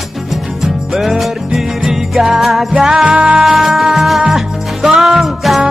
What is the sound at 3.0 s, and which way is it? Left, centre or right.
Music, right.